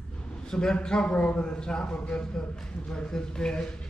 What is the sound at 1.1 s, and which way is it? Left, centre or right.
Speech, left.